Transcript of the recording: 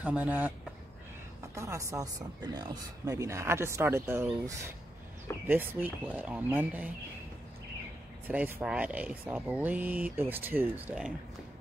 Coming up. I thought I saw something else. Maybe not. I just started those this week, what, on Monday? Today's Friday, so I believe it was Tuesday.